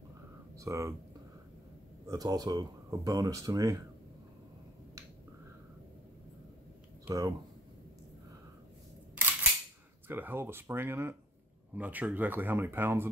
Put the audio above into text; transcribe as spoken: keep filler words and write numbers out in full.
So that's also a bonus to me. So it's got a hell of a spring in it. I'm not sure exactly how many pounds it